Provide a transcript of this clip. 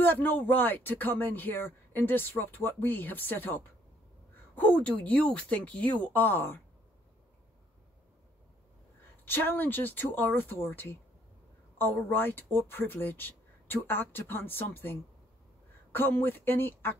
Have no right to come in here and disrupt what we have set up. Who do you think you are? Challenges to our authority, our right or privilege to act upon something, come with any